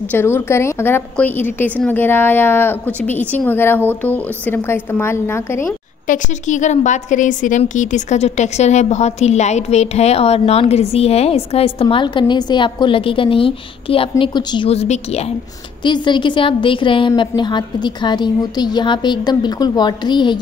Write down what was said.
ज़रूर करें। अगर आप कोई इरिटेशन वगैरह या कुछ भी इचिंग वगैरह हो तो सीरम का इस्तेमाल ना करें। टेक्सचर की अगर हम बात करें सीरम की, तो इसका जो टेक्सचर है बहुत ही लाइट वेट है और नॉन ग्रीजी है। इसका इस्तेमाल करने से आपको लगेगा नहीं कि आपने कुछ यूज़ भी किया है। तो इस तरीके से आप देख रहे हैं, मैं अपने हाथ पे दिखा रही हूँ, तो यहाँ पे एकदम बिल्कुल वाटरी है।